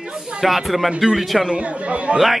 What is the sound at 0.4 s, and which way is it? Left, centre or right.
Speech, centre.